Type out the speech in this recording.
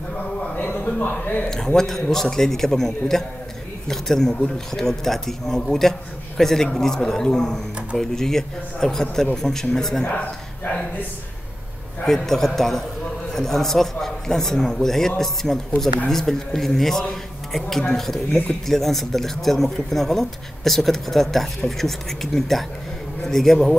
اهوت. هتبص هتلاقي الإجابة موجودة، الاختيار موجود، والخطوات بتاعتي موجودة. وكذلك بالنسبة للعلوم البيولوجية، لو خدت type function مثلا وضغطت على ال answer، ال answer موجودة اهيت. بس ملحوظة بالنسبة لكل الناس، تأكد من الخطوات. ممكن تلاقي ال answer ده الاختيار مكتوب هنا غلط، بس هو كاتب خطوات تحت، فبتشوف تأكد من تحت الإجابة هو.